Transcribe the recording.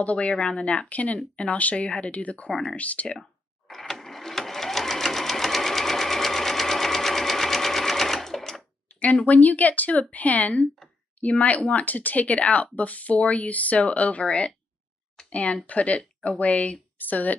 The way around the napkin, and I'll show you how to do the corners too. And when you get to a pin, you might want to take it out before you sew over it and put it away so that